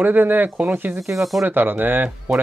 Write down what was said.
これでね、この日付が取れたらね、これ。